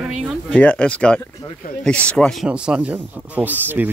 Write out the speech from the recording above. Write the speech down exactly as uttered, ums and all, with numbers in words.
Yeah, let's go. Okay. He's squashing on Sanjay.